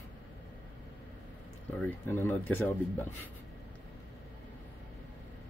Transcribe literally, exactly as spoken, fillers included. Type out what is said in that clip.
Sorry, nanonood kasi ako Big Bang.